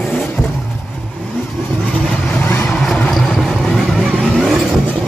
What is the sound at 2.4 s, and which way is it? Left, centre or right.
Vehicle, left.